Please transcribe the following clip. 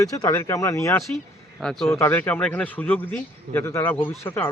হয়েছে তাদেরকে আমরা নিয়ে আসি। তো তাদেরকে আমরা এখানে সুযোগ দিই যাতে তারা ভবিষ্যতে।